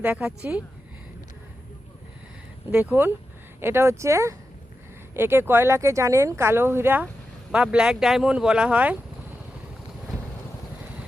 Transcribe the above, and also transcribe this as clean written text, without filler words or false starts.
দেখাচ্ছি, দেখুন এটা হচ্ছে, একে কয়লাকে জানেন কালো হীরা বা ব্ল্যাক ডায়মন্ড বলা হয়।